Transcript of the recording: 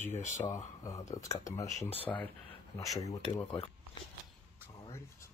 You guys saw, it's got the mesh inside, and I'll show you what they look like. Alrighty.